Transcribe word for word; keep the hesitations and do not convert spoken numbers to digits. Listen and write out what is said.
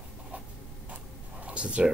Since they're